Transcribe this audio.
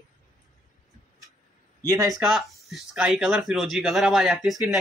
ये था इसका स्काई कलर, फिरोजी कलर। अब आ जाती है इसकी।